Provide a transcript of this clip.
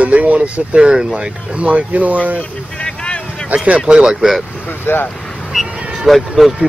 And they want to sit there and like, I'm like, you know what? I can't play like that. Who's that? It's like those people.